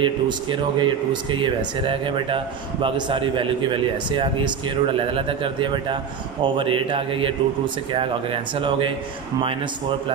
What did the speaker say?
ये 2 स्क्वायर हो गया, ये 2 स्क्वायर ये वैसे रह गया बेटा, बाकी सारी वैल्यू की वैल्यू ऐसे आ गई, स्क्वायर रूट अलग अलग कर दिया बेटा, ओवर 8 आ गया, ये 2 2 से क्या आ गया कैंसिल हो गए, -4 +